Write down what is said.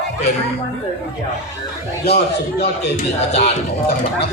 เป็น ยอดสุดยอดเกจิอาจารย์ของจังหวัดน